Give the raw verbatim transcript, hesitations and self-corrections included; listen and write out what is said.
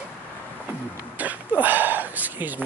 Excuse me.